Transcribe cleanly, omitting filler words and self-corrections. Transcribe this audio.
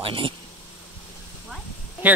Climbing. What? Here.